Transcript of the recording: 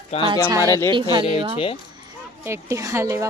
કારણ કે અમારે લેટ થઈ રહ્યું છે. એક્ટિવા લેવા.